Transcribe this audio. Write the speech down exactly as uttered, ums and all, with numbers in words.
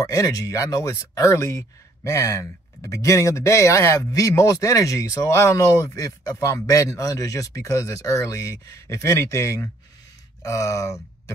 Energy. I know it's early, man. At the beginning of the day, I have the most energy. So I don't know if, if, if I'm betting under just because it's early. If anything, uh, the